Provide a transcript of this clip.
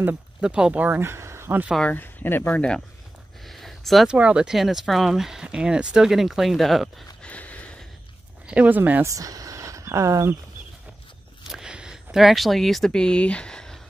The pole barn on fire, and it burned down. So that's where all the tin is from, and it's still getting cleaned up. It was a mess. There actually used to be